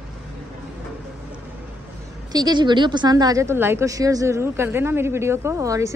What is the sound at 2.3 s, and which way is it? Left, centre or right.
A woman's voice, centre.